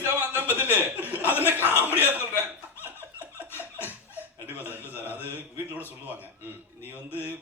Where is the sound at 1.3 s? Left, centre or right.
Right.